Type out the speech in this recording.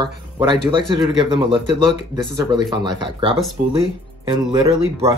What I do like to do to give them a lifted look, this is a really fun life hack. Grab a spoolie and literally brush.